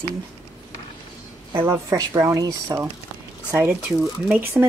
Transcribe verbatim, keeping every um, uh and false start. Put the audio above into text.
I love fresh brownies, so decided to make some.